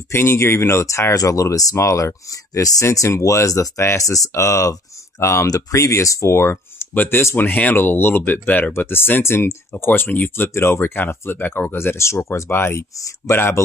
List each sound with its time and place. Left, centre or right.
0.1 s speech: left
1.1 s speech: left
6.9 s speech: left
9.8 s speech: left
10.5 s speech: left